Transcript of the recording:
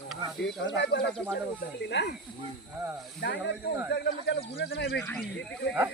नाही, नाही, तो उचलला मग त्याला गुरच नाही भेटली.